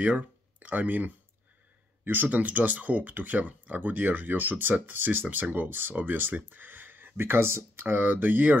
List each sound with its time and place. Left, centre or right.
0.0 s speech: right